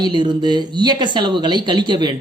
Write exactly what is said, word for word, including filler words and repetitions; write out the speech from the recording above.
இருந்து இயக்க செலவுகளை கழிக்க வேண்டும்.